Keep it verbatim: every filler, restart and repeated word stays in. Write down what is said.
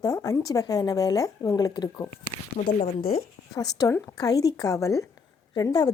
அஞ்சு வகையான வேலை இவங்களுக்கு இருக்கும். முதல்ல வந்து ஃபஸ்ட் ஒன் கைதி காவல், ரெண்டாவது.